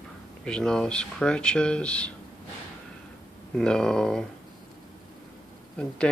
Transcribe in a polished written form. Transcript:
There's no scratches, no.